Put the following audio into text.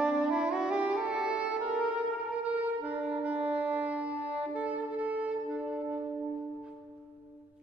(no speech)